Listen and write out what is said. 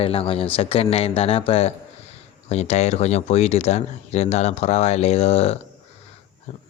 எல்லாம் கொஞ்சம் second line தானே, இப்போ கொஞ்சம் டயர் கொஞ்சம் போயிட்டு தான் இருந்தாலும் பரவாயில்லை, ஏதோ.